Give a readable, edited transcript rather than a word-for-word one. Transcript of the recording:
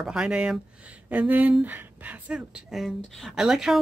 Behind I am, and then pass out. And I like how